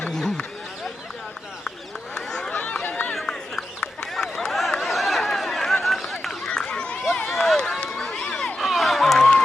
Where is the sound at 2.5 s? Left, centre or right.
Left.